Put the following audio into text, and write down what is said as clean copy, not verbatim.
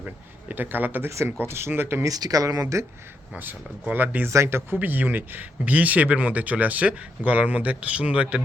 এটা কালারটা দেখছেন কত সুন্দর একটা মিষ্টি কালারের মধ্যে, মাশাআল্লাহ। গলার ডিজাইনটা খুবই ইউনিক, ভি শেপের মধ্যে চলে আসে। গলার মধ্যে একটা সুন্দর একটা।